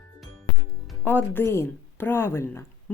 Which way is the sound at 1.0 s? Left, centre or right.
Left.